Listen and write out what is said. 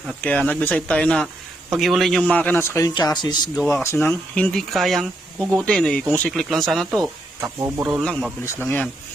At kaya nag-decide tayo na paghiwalay yung makina sa kayong chassis, gawa kasi ng hindi kayang hugutin eh. Kung cyclic lang sana to, top overall lang, mabilis lang yan.